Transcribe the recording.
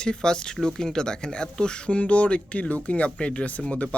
First লুকিংটা দেখেন, এত সুন্দর একটি লুকিং আপনি এই ড্রেসের মধ্যে।